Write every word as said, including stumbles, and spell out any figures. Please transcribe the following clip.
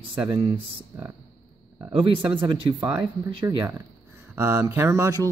seven, uh, O V seven seven two five, I'm pretty sure, yeah. Um, camera module.